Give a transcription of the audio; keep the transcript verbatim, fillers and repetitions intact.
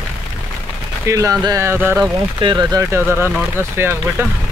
ಇಲ್ಲ ಅಂದರೆ ಯಾವ್ದಾರ home stay resort ಯಾವ್ದಾರ ನೋಡ್ಕೊಂಡು ಸ್ಟೇ ಆಗಿಬಿಟ್ಟು.